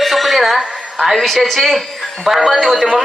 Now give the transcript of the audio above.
चुकली ना, आयुष्याची बरबादी होते. म्हणून.